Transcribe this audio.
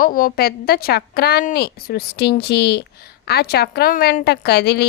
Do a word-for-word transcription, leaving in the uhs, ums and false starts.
ఓ పెద్ద చక్రాన్ని సృష్టించి ఆ చక్రం వెంట కదిలి.